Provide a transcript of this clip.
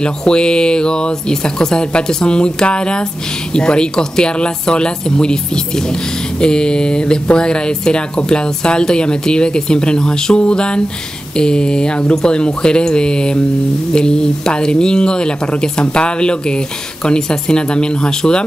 Los juegos y esas cosas del patio son muy caras y por ahí costearlas solas es muy difícil. Después agradecer a Acoplado Salto y a Metribe, que siempre nos ayudan, al grupo de mujeres del Padre Mingo, de la parroquia San Pablo, que con esa cena también nos ayudan.